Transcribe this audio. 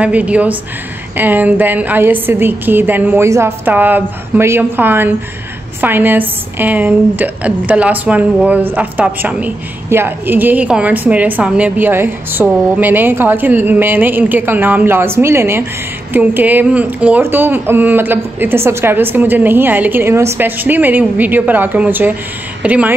Videos, and then I.S. Siddiqui, then Moiz Aftab, Mariam Khan, Finest, and the last one was Aftab Shami. या यही comments मेरे सामने अभी आए। सो मैंने कहा कि मैंने इनके का नाम लाजमी लेने हैं, क्योंकि और तो मतलब इतने सब्सक्राइबर्स के मुझे नहीं आए, लेकिन इन्होंने स्पेशली मेरी वीडियो पर आकर मुझे रिमाइंड।